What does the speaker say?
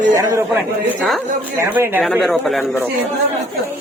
80 రూపాయలు అండి. ఆ? 80 అండి. 80 రూపాయలు, 80 రూపాయలు.